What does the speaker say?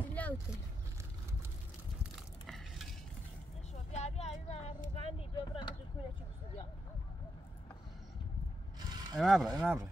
ای مبرا، ای مبرا.